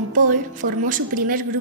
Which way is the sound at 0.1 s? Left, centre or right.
Right.